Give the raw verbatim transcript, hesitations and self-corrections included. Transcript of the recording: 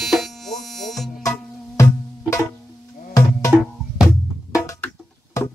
Вот, вот, хорошо.